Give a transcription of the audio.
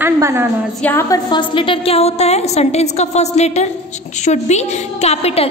And bananas. यहाँ पर first letter क्या होता है? सेंटेंस का first letter should be capital.